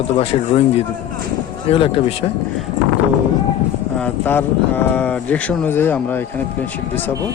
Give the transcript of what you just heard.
বাঁশের ড্রয়িং দিয়ে দেবো, এগুলো একটা বিষয়। তো তার ডিরেকশন অনুযায়ী আমরা এখানে প্লেন শিট বিছাবো।